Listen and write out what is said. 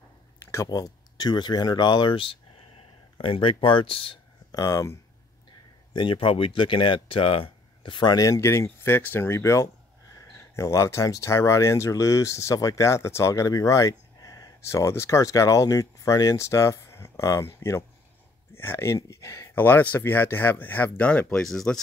A couple, $200 or $300 in brake parts. Then you're probably looking at the front end getting fixed and rebuilt. You know, a lot of times the tie rod ends are loose and stuff like that. That's all got to be right. So this car's got all new front end stuff. You know, in a lot of stuff you had to have done at places. Let's